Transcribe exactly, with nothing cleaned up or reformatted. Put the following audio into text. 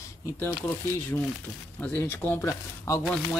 Então eu coloquei junto. Mas a gente compra algumas moedas.